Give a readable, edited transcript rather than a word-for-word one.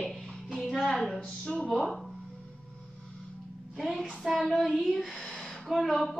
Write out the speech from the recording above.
Inhalo, subo. Exhalo y coloco.